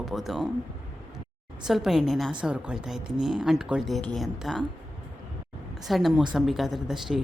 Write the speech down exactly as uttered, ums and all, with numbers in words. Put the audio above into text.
ಸ್ವಲ್ಪ ಎಣ್ಣೆನ ಸವರ್ಕೊಳ್ತಾ ಇದ್ದೀನಿ, ಅಂಟ್ಕೊಳ್ದೇ ಇರಲಿ ಅಂತ. ಸಣ್ಣ ಮೋಸಂಬಿ ಗಾತ್ರದಷ್ಟೇ.